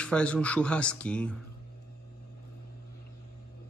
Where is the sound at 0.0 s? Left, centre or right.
Centre.